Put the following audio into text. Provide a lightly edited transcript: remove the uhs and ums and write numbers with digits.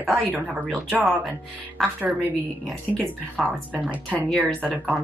Oh, you don't have a real job. And after maybe, I think it's been, wow, it's been like 10 years that I've gone